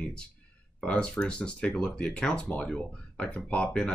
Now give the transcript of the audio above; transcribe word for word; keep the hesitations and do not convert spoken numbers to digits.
Needs. If I was, for instance, take a look at the accounts module, I can pop in.